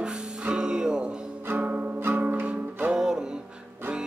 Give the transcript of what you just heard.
Feel boredom.